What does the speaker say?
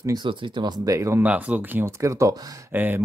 スプリングスがついてますんで、いろんな付属品をつけると、